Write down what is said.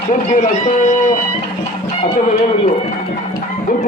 సిద్ధిరస్తు. అత్యంత.